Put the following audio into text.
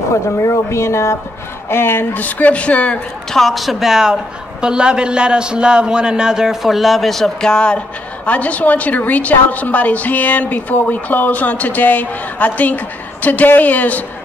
For the mural being up. And the scripture talks about, beloved, let us love one another, for love is of God. I just want you to reach out somebody's hand before we close on today. I think today is